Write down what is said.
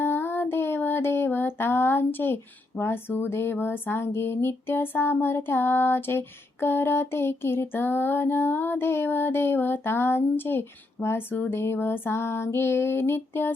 देवदेवतांचे. वासुदेव सांगे नित्य सामर्थ्याचे, करते कीर्तन देवदेवतांचे. वासुदेव सांगे नित्य.